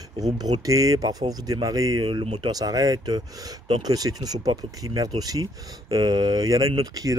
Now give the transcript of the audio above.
Vous broutez, parfois vous démarrez, le moteur s'arrête. Donc c'est une soupape qui merde aussi. Il y en a une autre qui est